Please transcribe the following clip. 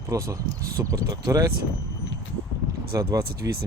Просто супер тракторець за 28.